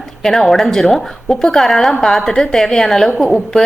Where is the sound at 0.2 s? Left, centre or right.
Centre.